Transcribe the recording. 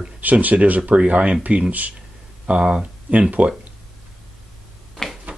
since it is a pretty high impedance input.